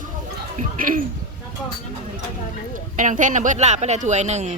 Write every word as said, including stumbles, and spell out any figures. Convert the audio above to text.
ไอ้น้องเทนนะเบิดลาบไปแล้วถ้วยหนึ่ง